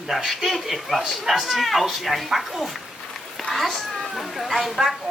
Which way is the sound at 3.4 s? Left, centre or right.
Centre.